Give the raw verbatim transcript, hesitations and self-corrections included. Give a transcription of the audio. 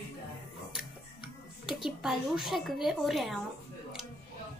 Taki paluszek w Oreo.